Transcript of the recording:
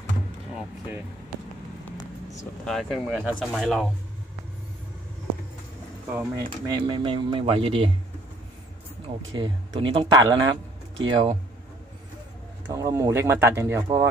โอเค สุดท้ายเครื่องมือทันสมัยเรา ก็ไม่ไหวอยู่ดี โอเค ตัวนี้ต้องตัดแล้วนะครับ เกลียว ต้องเอาหมูเล็กมาตัดอย่างเดียวเพราะว่า